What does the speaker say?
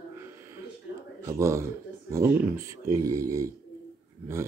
Aber morgens, ey, ey, ey. Na,